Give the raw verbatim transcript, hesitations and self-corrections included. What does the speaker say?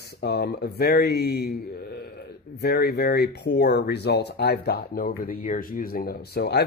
Um, very, uh, very, very poor results I've gotten over the years using those. So I've